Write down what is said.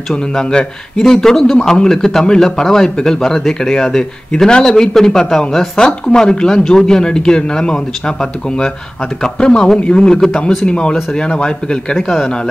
வந்திருந்தாங்க. இதை தொடர்ந்தும் அவங்களுக்கு தமிழ்ல பட வாய்ப்புகள் வர்றதே கிடையாது. இதனால வெயிட் பண்ணி பார்த்தவங்க சரத்குமாருக்கெல்லாம் ஜோதியா நடிக்கிற நிலைமை வந்துச்சுன்னா பார்த்துக்கோங்க. அதுக்கப்புறமாவும் இவங்களுக்கு தமிழ் சினிமாவில் சரியான வாய்ப்புகள் கிடைக்காதனால.